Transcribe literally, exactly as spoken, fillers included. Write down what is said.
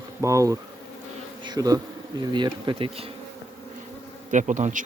Bağ olur. Şu da bir diğer petek. Depodan çıktı.